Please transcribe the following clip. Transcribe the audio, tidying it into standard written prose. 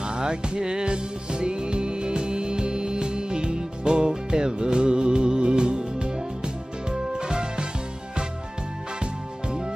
I can see forever.